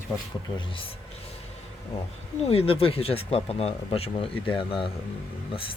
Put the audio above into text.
Вт потужність. О. Ну і на вихід вже з клапана, бачимо, йде на